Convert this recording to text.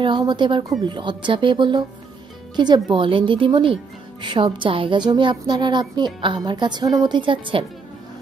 রহমত এবার খুব লজ্জা পেয়ে বলল, কি যে বলেন দিদিমণি, সব জায়গা জমি আপনার আর আপনি আমার কাছে অনুমতি চাচ্ছেন?